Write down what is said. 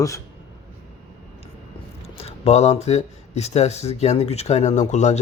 Bağlantıyı ister siz kendi güç kaynağından kullanacak.